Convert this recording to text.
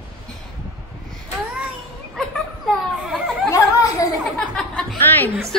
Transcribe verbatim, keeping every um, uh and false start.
I'm.